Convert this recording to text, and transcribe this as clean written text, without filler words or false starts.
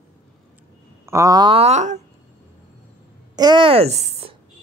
R, S.